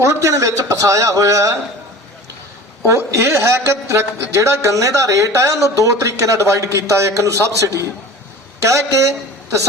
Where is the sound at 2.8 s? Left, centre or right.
Right.